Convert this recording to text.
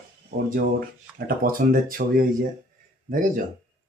ওর একটা পছন্দের ছবি ওই যে দেখেছো।